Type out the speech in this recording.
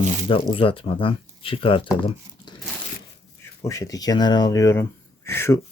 Da uzatmadan çıkartalım. Şu poşeti kenara alıyorum. Şu